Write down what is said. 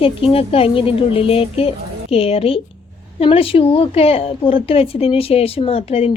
Checking ഒക്കെ കഴിഞ്ഞ് ഇതിന്റെ ഉള്ളിലേക്ക് കയറി. നമ്മൾ ഷൂ ഒക്കെ പുറത്ത് വെച്ചതിന് ശേഷം മാത്രമേ ഇതിന്റെ